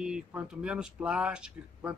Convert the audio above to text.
Quanto menos plástico, quanto